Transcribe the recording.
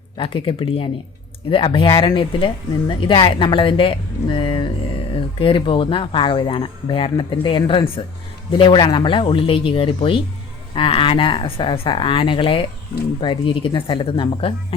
ബാക്കിയൊക്കെ പിടിയാനയാണ്. ഇത് അഭയാരണ്യത്തിൽ നിന്ന് ഇതാ നമ്മളതിന്റെ കയറിപ്പോകുന്ന ഭാഗം ഇതാണ്. അഭയാരണ്യത്തിന്റെ എൻട്രൻസ്. ഇതിലേ കൂടെയാണ് നമ്മൾ ഉള്ളിലേക്ക് കയറിപ്പോയി ആനകളെ പരിചരിക്കുന്ന സ്ഥലത്ത് നമുക്ക്.